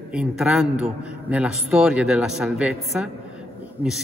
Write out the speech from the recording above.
Entrando nella storia della salvezza,